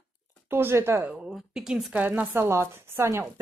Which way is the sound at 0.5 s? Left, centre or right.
Right.